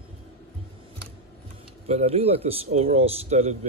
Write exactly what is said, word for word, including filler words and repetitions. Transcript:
But I do like this overall studded